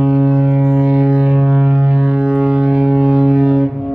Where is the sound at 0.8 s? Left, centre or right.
Right.